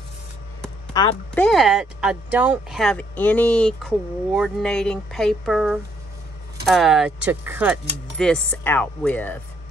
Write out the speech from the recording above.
I bet I don't have any coordinating paper to cut this out with.